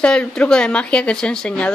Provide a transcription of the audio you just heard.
El truco de magia que os he enseñado.